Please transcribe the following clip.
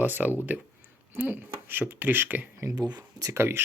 Лудив. Ну, щоб трішки він був цікавіший.